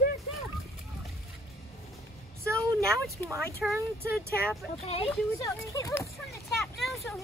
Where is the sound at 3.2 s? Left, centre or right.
Centre.